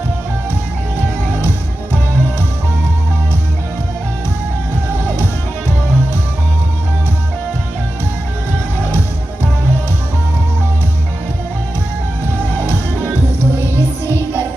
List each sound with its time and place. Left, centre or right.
1.4 s music: right
5.0 s music: right
8.9 s music: right
12.5 s music: right
14.1 s music: left